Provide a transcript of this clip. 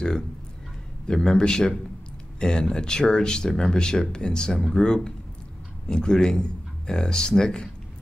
To their membership in a church, their membership in some group, including SNCC.